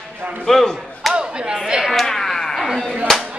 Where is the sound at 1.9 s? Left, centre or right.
Centre.